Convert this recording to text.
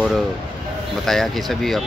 और बताया कि सभी।